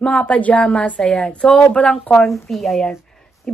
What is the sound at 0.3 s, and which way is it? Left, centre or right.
Speech, left.